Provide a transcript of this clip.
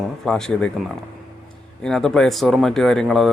Flash ചെയ്തേക്കുന്നതാണ്. ഇതിനകത്ത് play സ്റ്റോറും മറ്റു കാര്യങ്ങൾ.